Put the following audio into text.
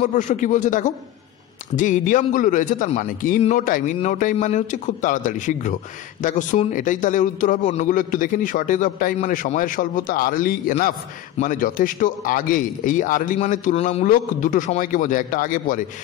প্রশ্ন কি বলছে দেখো, যে ইডিয়ামগুলো রয়েছে তার মানে কি? In no time, in no time মানে হচ্ছে খুব তাড়াতাড়ি, শীঘ্র। দেখো সুন, এটাই তাহলে উত্তর হবে। অন্যগুলো একটু দেখে নিই। Shortage of time মানে সময়ের স্বল্পতা, আর্লি এনাফ মানে যথেষ্ট আগে, এই আর্লি মানে তুলনামূলক দুটো সময়কে বোঝায়, একটা আগে পরে।